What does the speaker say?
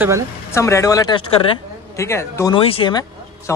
पहले हम रेड वाला टेस्ट कर रहे हैं, ठीक है, दोनों ही सेम है।